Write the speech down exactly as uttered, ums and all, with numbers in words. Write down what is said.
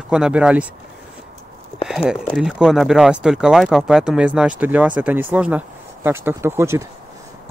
Легко набирались, легко набиралось столько лайков, поэтому я знаю, что для вас это не сложно. Так что, кто хочет.